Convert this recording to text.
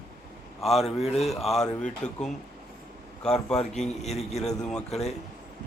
6 வீடு, 6 வீட்டுக்கும் car parking இருக்கிறது மக்களே.